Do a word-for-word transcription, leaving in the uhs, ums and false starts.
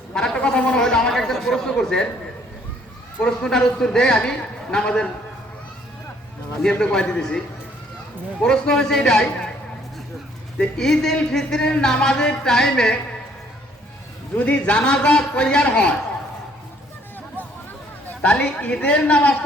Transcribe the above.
আর একটা কথা মনে হলো, আমাকে একজন প্রশ্ন করছেন, প্রশ্নটার উত্তর দেয় আমি নামাজের নিয়মটা কয়ে দিতেছি। প্রশ্ন হয়েছে এটাই যে ঈদ উল ফিতরের নামাজের টাইমে যদি জানাজা তৈয়ার হয়, তাহলে ঈদের নামাজ।